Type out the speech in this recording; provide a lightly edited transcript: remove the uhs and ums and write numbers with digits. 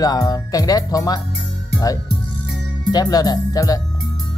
Là canh đét thoải mái. Đấy, chép lên này, chép lên.